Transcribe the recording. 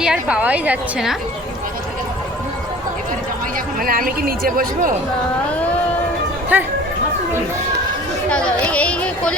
আর পাওয়াই যাচ্ছে না। মানে আমি কি নিচে বসবো? হ্যাঁ। এই কোলে।